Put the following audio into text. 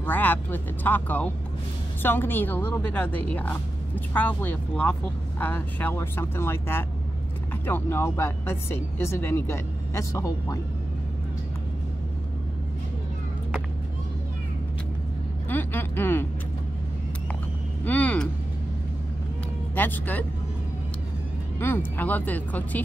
Wrapped with the taco. So I'm going to eat a little bit of the, it's probably a falafel shell or something like that. I don't know, but let's see. Is it any good? That's the whole point. That's good. I love the cotija.